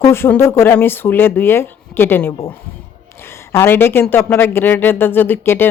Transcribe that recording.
খুব সুন্দর করে আমি ছুলে ধুয়ে কেটে নেব। আর এটা কিন্তু আপনারা গ্রেডার যদি কেটে